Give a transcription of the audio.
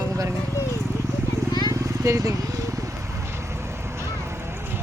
பாருங்க, தெரியுதுங்க.